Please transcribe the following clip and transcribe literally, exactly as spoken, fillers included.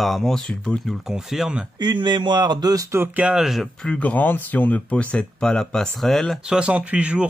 Apparemment, Sulbot nous le confirme. Une mémoire de stockage plus grande si on ne possède pas la passerelle. soixante-huit jours.